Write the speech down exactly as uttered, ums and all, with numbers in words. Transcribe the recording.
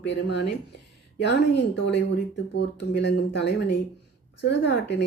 பெருமானே, யானையின் தோலை உரித்து போர்த்தும் விளங்கும் தலைவனை, சுடுகாட்டினை.